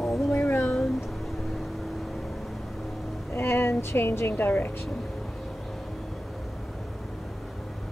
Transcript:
All the way around and changing direction.